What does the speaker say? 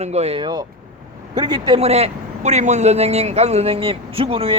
거예요. 그렇기 때문에 우리 문 선생님, 강 선생님 죽은 후에.